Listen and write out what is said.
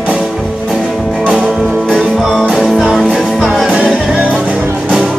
If only I could find a help.